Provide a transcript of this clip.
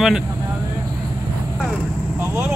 A little.